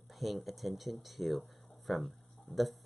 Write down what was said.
Paying attention to from the